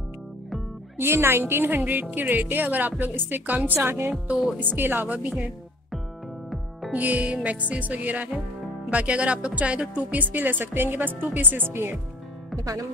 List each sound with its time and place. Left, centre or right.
0.9 s a woman's voice: right
1.9 s speech: right
6.9 s a woman's voice: right